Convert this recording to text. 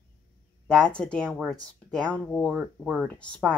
That's a downward spiral.